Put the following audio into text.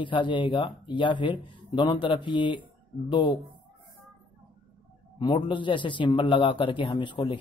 लिखा जाएगा, या फिर दोनों तरफ ये दो मॉडुलस जैसे सिंबल लगा करके हम इसको लिख।